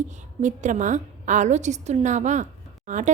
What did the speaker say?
మిత్రమా, ఆలోచిస్తున్నావా? మాట.